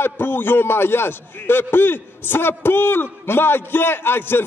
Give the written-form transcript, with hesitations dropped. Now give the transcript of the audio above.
Pou yon maryaj. Epi, se pou l marye ak jèn.